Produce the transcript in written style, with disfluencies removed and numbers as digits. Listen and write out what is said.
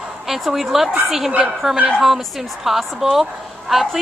And so we'd love to see him get a permanent home as soon as possible. Please.